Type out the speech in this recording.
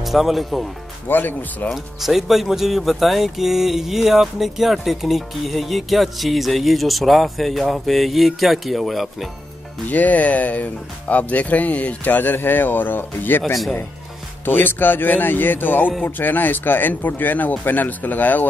अस्सलाम वालेकुम। वालेकुम अस्सलाम। सईद भाई, मुझे ये बताएं कि ये आपने क्या टेक्निक की है, ये क्या चीज़ है, ये जो सुराख है यहाँ पे, ये क्या किया हुआ है आपने? ये आप देख रहे हैं, ये चार्जर है और ये पेन है। तो इसका जो है ना, ये तो आउटपुट है ना, इसका इनपुट जो है ना वो पैनल इसका लगाया हुआ।